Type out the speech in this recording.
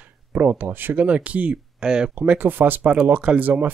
Pronto, ó, chegando aqui, como é que eu faço para localizar uma